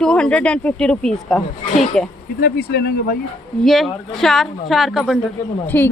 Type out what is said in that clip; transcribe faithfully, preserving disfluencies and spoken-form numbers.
Two hundred and fifty rupees का, ठीक है। कितने पीस लेने होंगे भाई? ये चार चार का बंडल, ठीक।